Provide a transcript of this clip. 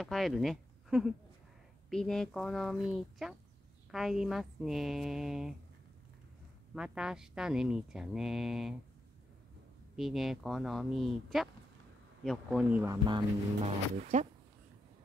帰るね。美猫のみーちゃん、帰りますね。また明日ね、みーちゃんね。美猫のみーちゃん。横にはまんまるちゃん。